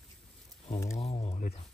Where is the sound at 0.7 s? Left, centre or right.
Centre.